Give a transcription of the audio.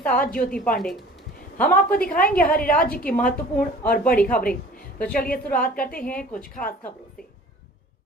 साथ ज्योति पांडे। हम आपको दिखाएंगे हर राज्य की महत्वपूर्ण और बड़ी खबरें। तो चलिए शुरुआत करते हैं कुछ खास खबरों से।